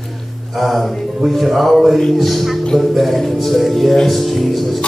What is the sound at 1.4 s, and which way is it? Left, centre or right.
Speech, centre.